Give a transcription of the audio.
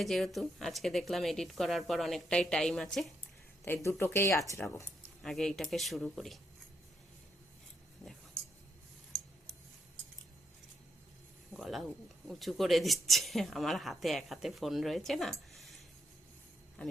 যেহেতু আজকে দেখলাম এডিট করার পর অনেকটাই টাইম আছে, তাই দুটোকেই আঁচড়াবো। আগে এইটাকে শুরু করি। দেখো গলা উঁচু করে দিচ্ছে, আমার হাতে এক হাতে ফোন রয়েছে না। আমি।